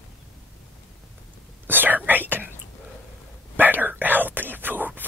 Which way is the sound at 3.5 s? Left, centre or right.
Right.